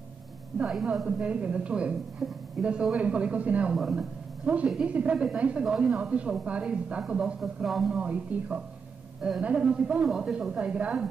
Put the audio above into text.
Da, imala sam prilike da čujem i da se uverim koliko si neumorna. Slušaj, ti si pre 15 godina otišla u Pariz tako dosta skromno i tiho. Nedavno si ponovo otišla u taj grad.